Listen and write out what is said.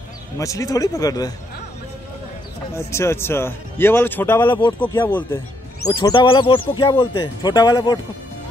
मछली थोड़ी पकड़ रहे हैं। अच्छा अच्छा, ये वाला छोटा वाला बोट को क्या बोलते हैं? वो छोटा वाला बोट को क्या बोलते हैं? छोटा वाला बोट को?